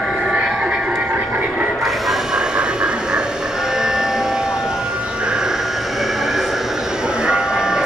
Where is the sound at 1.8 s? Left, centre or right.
Centre.